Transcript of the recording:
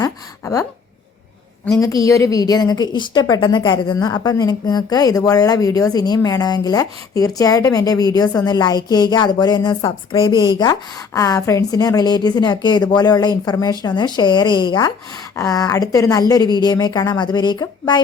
അപ്പം നിങ്ങൾക്ക് ഈ ഒരു വീഡിയോ നിങ്ങൾക്ക് ഇഷ്ടപ്പെട്ടെന്ന് കരുതുന്നു. അപ്പം നിങ്ങൾക്ക് ഇതുപോലുള്ള വീഡിയോസ് ഇനിയും വേണമെങ്കിൽ തീർച്ചയായിട്ടും എന്റെ വീഡിയോസ് ഒന്ന് ലൈക്ക് ചെയ്യുക, അതുപോലെ ഒന്ന് സബ്സ്ക്രൈബ് ചെയ്യുക, ഫ്രണ്ട്സിനും റിലേറ്റീവ്സിനും ഒക്കെ ഇതുപോലെയുള്ള ഇൻഫർമേഷൻ ഒന്ന് ഷെയർ ചെയ്യുക. അടുത്തൊരു നല്ലൊരു വീഡിയോയുമായി കാണാം. അതുവരേക്കും ബൈ.